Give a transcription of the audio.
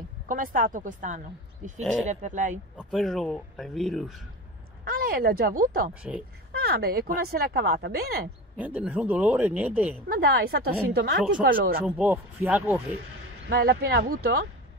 Com'è stato quest'anno? Difficile per lei? Ho preso il virus. Ah, lei l'ha già avuto? Sì. Ah, beh, e come se l'è cavata? Bene? Niente, nessun dolore, niente. Ma dai, è stato asintomatico allora? Sono un po' fiacco, sì. Ma l'ha appena avuto?